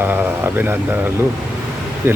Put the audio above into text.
అభినందనలు.